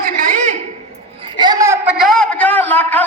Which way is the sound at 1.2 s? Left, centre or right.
Centre.